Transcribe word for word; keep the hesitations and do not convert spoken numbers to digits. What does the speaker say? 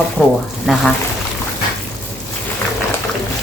อบครัวนะคะ